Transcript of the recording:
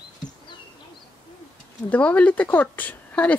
Det var väl lite kort härifrån.